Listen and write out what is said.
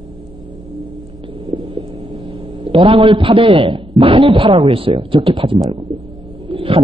도랑을 파되 많이 파라고 했어요. 적게 파지 말고.